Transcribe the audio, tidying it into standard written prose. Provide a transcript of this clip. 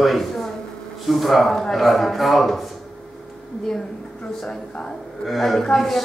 2 supra radical din plus radical. Radical.